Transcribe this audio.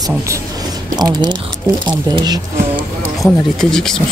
En vert ou en beige. Après, on a les teddy qui sont